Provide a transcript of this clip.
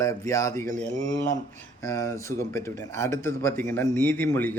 வியாதிகள் எல்லாம் சுகம் பெற்றுவிட்டேன். அடுத்தது பார்த்திங்கன்னா நீதிமொழிகள்.